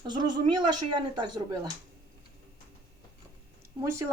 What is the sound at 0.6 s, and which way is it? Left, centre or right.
Speech, right.